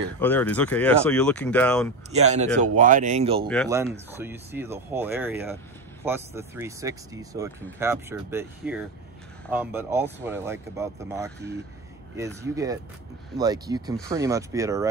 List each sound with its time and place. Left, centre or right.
0.2 s speech: centre
2.1 s speech: right
3.6 s speech: centre